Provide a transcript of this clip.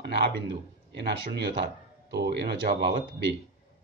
અને આ બિંદુ એના શૂન્ય થાત, તો એનો જવાબ આવત 2.